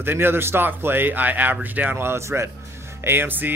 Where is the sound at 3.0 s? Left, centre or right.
Right.